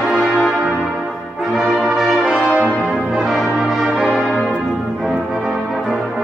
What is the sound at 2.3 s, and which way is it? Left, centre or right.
Brass instrument, right.